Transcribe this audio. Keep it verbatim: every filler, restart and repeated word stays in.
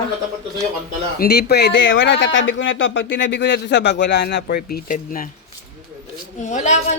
Katapat ko sa'yo, kanta lang. Hindi pwede. Wala, tatabi ko na to. Pag tinabi ko na to sa bag, wala na. Forfeited na. Wala ka.